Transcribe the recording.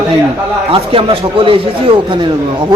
আজকে আমরা সকলে এসেছি ওখানে।